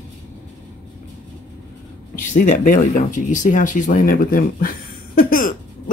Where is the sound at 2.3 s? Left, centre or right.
Left.